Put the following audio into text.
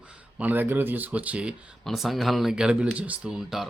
మన దగ్గర తీసుకొచ్చి మన సంఘాలను గలిబిలి చేస్తూ ఉంటారు.